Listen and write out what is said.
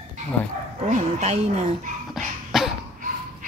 Rồi. Củ hành tây nè.